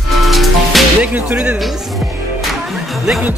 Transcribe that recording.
Ne kültürü dediniz? Ne kültürü?